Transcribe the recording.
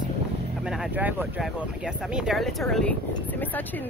I mean, I drive out my guess. I mean, they're literally, see Mr. Chin.